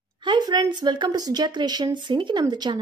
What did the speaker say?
Hi friends, welcome to Suja Creations. இன்றைக்கி நம்ம channel.